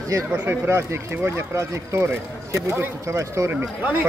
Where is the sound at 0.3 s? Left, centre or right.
Right.